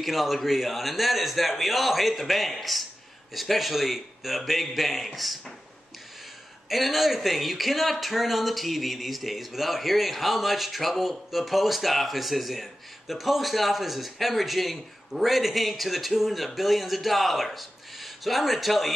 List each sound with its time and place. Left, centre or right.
0.0 s speech: centre
6.7 s speech: centre